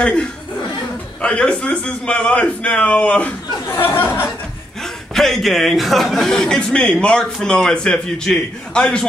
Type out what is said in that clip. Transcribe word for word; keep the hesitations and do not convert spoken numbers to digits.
I guess this is my life now. Hey gang, it's me, Mark from O S F U G. I just